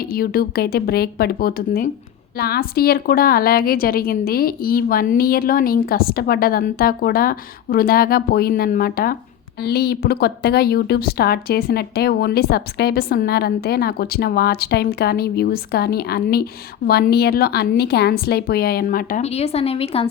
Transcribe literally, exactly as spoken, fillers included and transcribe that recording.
యూట్యూబ్కి అయితే బ్రేక్ పడిపోతుంది. లాస్ట్ ఇయర్ కూడా అలాగే జరిగింది. ఈ వన్ ఇయర్లో నేను కష్టపడ్డదంతా కూడా వృధాగా పోయిందనమాట. మళ్ళీ ఇప్పుడు కొత్తగా యూట్యూబ్ స్టార్ట్ చేసినట్టే ఓన్లీ సబ్స్క్రైబర్స్ ఉన్నారంతే. నాకు వచ్చిన వాచ్ టైం కానీ వ్యూస్ కానీ అన్నీ వన్ ఇయర్లో అన్నీ క్యాన్సిల్ అయిపోయాయి అన్నమాట. వీడియోస్ అనేవి.